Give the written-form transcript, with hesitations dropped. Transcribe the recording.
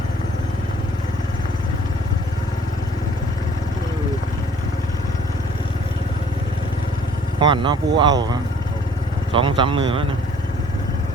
ฮ้อนเนาะปูเอา สองสามมื้อแล้วนะ